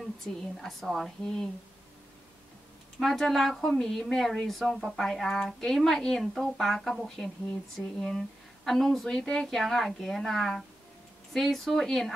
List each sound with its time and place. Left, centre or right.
0.0 s a woman's voice: centre
3.0 s a woman's voice: centre